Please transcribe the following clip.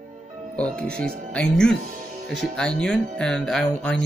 Okay, she's Ainun. She's Ainun, and I